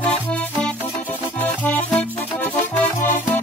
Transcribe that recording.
(no speech)